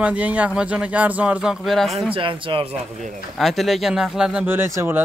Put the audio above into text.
Deganga Ahmadjon aka arzon arzon qilib berasizmi? Ancha ancha arzon qilib beraman. Aytilayotgan narxlardan bo'lakcha bo'ladi.